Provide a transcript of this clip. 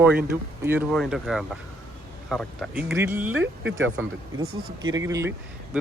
പോയിന്റും ഈ ഒരു പോയിന്റൊക്കെ കണ്ട കറക്റ്റാണ്. ഈ ഗ്രില്ല് വ്യത്യാസമുണ്ട്. ഇത് സുസുക്കിയുടെ ഗ്രില്ല്, ഇത്.